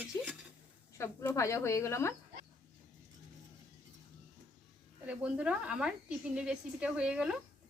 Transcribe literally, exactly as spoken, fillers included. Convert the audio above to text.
সবগুলো ভাজা হয়ে গেল আমার। তাহলে বন্ধুরা, আমার টিফিনের রেসিপিটা হয়ে গেল।